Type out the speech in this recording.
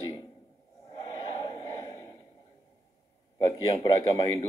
Bagi yang beragama Hindu,